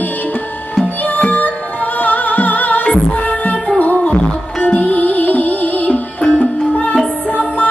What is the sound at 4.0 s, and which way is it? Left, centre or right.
Music, left.